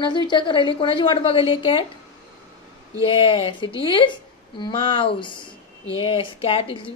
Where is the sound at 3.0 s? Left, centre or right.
Left.